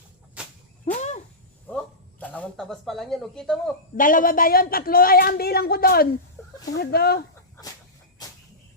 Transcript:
Huh? Oh, dalawang tabas pa lang yan. Oh, kita mo. Dalawa ba yon? Tatlo ay ang bilang ko doon. Ano?